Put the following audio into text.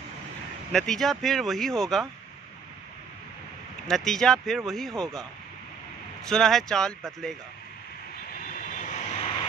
नतीजा फिर वही होगा, नतीजा फिर वही होगा, सुना है चाल बदलेगा।